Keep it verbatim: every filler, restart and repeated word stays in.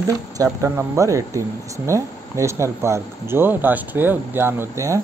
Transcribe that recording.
Chapter number eighteen, इसमें national park जो राष्ट्रीय उद्यान होते हैं।